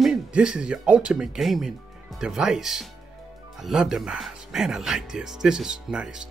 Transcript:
This is your ultimate gaming device. I love the mouse. Man, I like this. This is nice.